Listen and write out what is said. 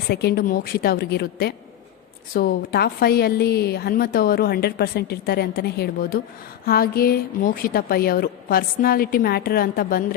Second Mokshitha ಅವ್ರಿಗಿರುತ್ತೆ. So top 5ಅಲ್ಲಿ Hanumantha ಅವರು 100% ಇರ್ತಾರೆ ಅಂತಲೇ ಹೇಳ್ಬೋದು. ಹಾಗೆ ಮೋಕ್ಷಿತ ಪೈ ಅವರು ಪರ್ಸ್ನಾಲಿಟಿ ಮ್ಯಾಟ್ರ್ ಅಂತ ಬಂದರೆ.